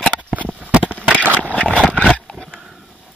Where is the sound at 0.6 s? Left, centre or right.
Right.